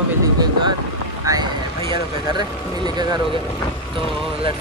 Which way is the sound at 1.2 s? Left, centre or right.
Centre.